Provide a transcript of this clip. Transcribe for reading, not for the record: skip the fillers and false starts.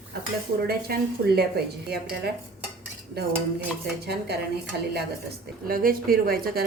आपल्या कुरड्या छान फुलल्या पाहिजे. हे आपल्याला ढवळून घ्यायचं आहे छान, कारण हे खाली लागत असते. लगेच फिरवायचं कारण.